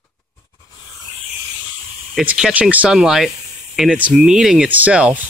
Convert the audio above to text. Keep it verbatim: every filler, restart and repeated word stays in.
It's catching sunlight and it's meeting itself.